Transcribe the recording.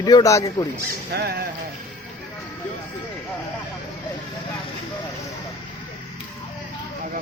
ভিডিওটা আগে করি। হ্যাঁ হ্যাঁ হ্যাঁ।